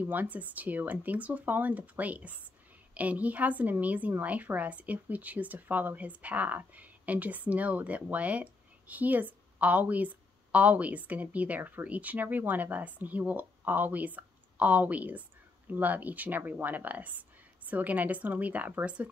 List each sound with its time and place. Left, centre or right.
0.0 s speech: right